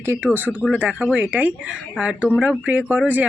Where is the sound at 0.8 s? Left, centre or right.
Centre.